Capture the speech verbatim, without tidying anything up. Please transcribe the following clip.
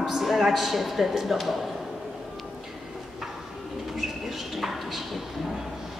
Zlać się wtedy do wody. Może jeszcze jakieś jedno.